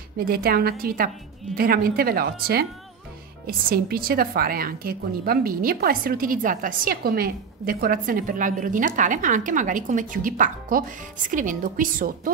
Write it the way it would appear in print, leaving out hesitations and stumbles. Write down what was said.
Vedete, è un'attività veramente veloce e semplice da fare anche con i bambini e può essere utilizzata sia come decorazione per l'albero di Natale, ma anche magari come chiudipacco, scrivendo qui sotto.